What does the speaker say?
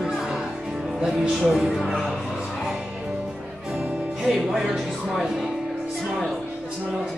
Let me show you around. Hey, why aren't you smiling? Smile. It's not.